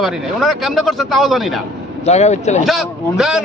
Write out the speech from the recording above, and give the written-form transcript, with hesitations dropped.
পারি নাই। ওনারা কেমনে করছে তাও জানি না। জায়গা। যাক, দেন।